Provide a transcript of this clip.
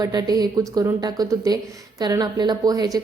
बटाटे हे कुचकरून टाकत होते, कारण आपल्याला पोह्याचे.